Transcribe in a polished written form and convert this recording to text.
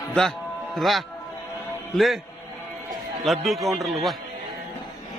దా రా లే, లడ్డూ కౌంటర్లు బా.